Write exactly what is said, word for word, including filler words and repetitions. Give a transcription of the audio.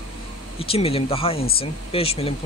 iki milim daha insin. beş milim.